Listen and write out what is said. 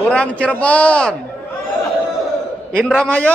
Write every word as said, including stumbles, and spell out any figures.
Urang Cirebon. Indramayu.